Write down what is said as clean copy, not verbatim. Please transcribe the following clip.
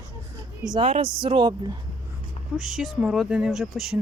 Зараз зроблю. Кущі смородини вже починають.